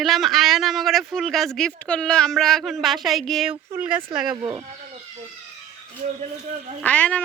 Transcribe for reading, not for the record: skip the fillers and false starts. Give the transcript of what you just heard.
নিলাম। আয়ান আমাকে ফুল গাছ গিফট করলো, আমরা এখন বাসায় গিয়ে ফুল গাছ লাগাবো। আয়ান।